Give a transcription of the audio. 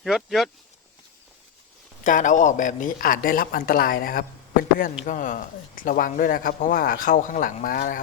หยุดหยุด การเอาออกแบบนี้อาจได้รับอันตรายนะครับ เพื่อนๆก็ ระวังด้วยนะครับ เพราะว่าเข้าข้างหลังม้านะครับ